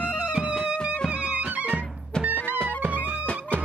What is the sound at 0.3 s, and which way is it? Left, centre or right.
Music, right.